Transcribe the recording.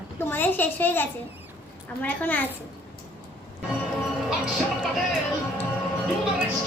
তোমাদের শেষ হয়ে গেছে, আমার এখন আছে। Akshar Patel to the.